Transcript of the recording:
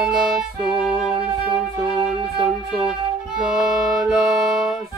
لا سل سل سل سل سل لا لا.